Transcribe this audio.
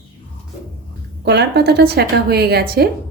কলার পাতাটা ছ্যাঁকা হয়ে গেছে।